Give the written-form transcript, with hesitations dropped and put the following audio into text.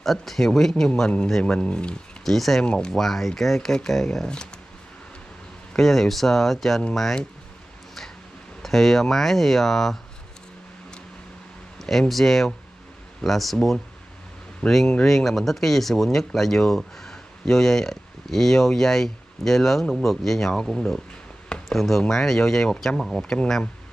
Ít hiểu biết như mình thì mình chỉ xem một vài cái giới thiệu sơ ở trên máy. Thì máy thì MGL là spoon. Riêng riêng là mình thích cái dây spoon nhất, là vừa vô dây, dây lớn cũng được, dây nhỏ cũng được. Thường thường máy là vô dây 1 chấm hoặc 1.5.